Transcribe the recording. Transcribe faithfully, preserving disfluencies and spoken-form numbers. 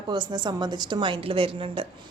പേഴ്സണെ സംബന്ധിച്ചിട്ട് മൈൻഡിൽ വരുന്നുണ്ട്.